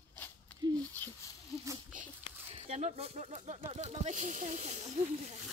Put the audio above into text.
Cho nó.